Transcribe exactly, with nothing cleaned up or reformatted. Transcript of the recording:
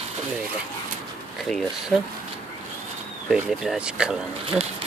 Böyle kırıyorsun. Böyle birazcık kalanını.